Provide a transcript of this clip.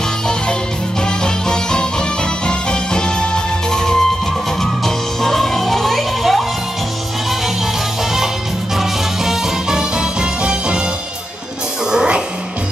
(no speech)